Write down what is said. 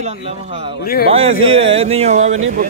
Vaya, sí, el niño va a venir porque...